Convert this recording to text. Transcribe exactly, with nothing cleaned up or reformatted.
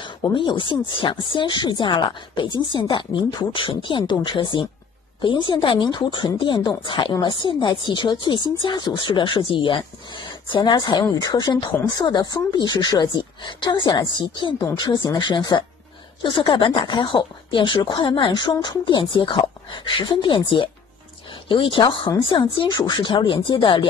我们有幸抢先试驾了北京现代名图纯电动车型。北京现代名图纯电动采用了现代汽车最新家族式的设计语言，前脸采用与车身同色的封闭式设计，彰显了其电动车型的身份。右侧盖板打开后，便是快慢双充电接口，十分便捷。由一条横向金属饰条连接的两。